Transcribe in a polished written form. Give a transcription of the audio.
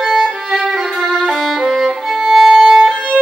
(no speech)